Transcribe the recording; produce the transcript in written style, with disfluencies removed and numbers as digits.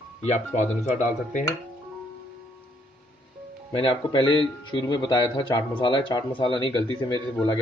ये आप स्वाद अनुसार डाल सकते हैं। मैंने आपको पहले शुरू में बताया था चाट मसाला है, चाट मसाला नहीं, गलती से मेरे से बोला गया।